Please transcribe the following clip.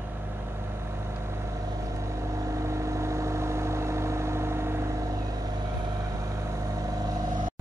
(no speech)